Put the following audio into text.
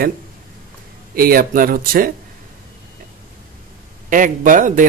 এই আপনার হচ্ছে 1 বা 1.5।